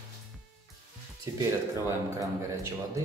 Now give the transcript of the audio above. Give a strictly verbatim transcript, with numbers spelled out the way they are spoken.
Теперь открываем кран горячей воды.